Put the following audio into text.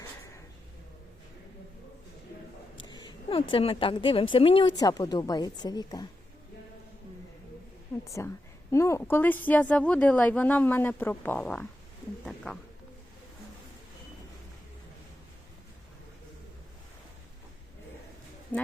Ну, це ми так дивимося. Мені оця подобається, Віка. Оця. Ну, колись я заводила, і вона в мене пропала. Така.